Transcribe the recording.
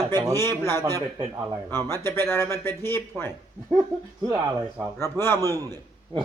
เป็นทิพย์ล่ะ มันเป็นอะไร อ้าวมันจะเป็นอะไรมันเป็นทิพย์ห้วย เพื่ออะไรครับ ก็เพื่อมึงเนี่ย